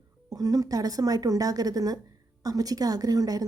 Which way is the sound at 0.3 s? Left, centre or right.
Right.